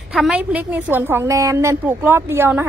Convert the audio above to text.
ทำให้พริกในสวนของแนนแนนปลูกรอบเดียวนะคะ